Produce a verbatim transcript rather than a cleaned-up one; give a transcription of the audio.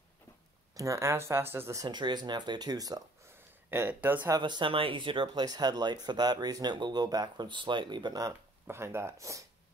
Not as fast as the Centurias and Navlia twos, though. It does have a semi-easy to replace headlight. For that reason, it will go backwards slightly, but not behind that.